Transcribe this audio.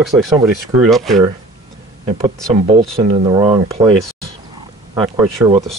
Looks like somebody screwed up here and put some bolts in the wrong place. Not quite sure what the